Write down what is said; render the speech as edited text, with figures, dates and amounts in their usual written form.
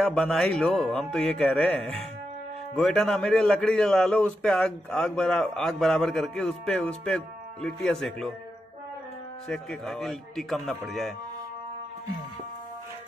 बना ही लो, हम तो ये कह रहे हैं। गोईठा ना मेरे लकड़ी जला लो, उस पे आग बराबर करके उस पे लिट्टियाँ सेक लो, सेक के खाओ, लिट्टी कम ना पड़ जाए।